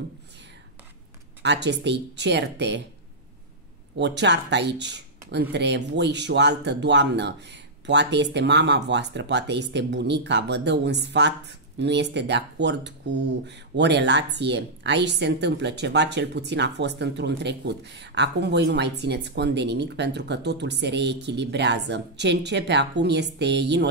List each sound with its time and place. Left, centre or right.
1.4 s speech: right
4.0 s speech: right